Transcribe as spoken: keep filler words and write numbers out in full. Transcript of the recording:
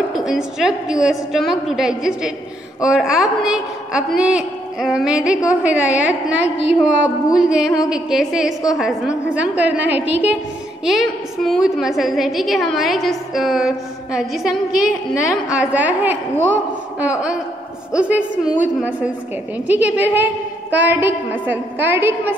To instruct your stomach to digest it, और आपने अपने मैदे को हिदायत ना की हो, आप भूल गए हो कि कैसे इसको हज़म हज़म करना है, ठीक है। ये स्मूथ मसल्स है, ठीक है। हमारे जो जिस्म के नरम आज़ा है वो उसे स्मूथ मसल्स कहते हैं, ठीक है। फिर है cardiac muscle. Cardiac muscle.